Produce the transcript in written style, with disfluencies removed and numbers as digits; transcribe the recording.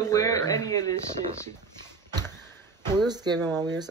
Wear any of this shit. We was giving while we was